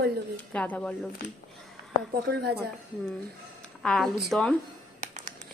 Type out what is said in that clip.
রাধা বল্লভী, পটল ভাজা, আর আলুর দম।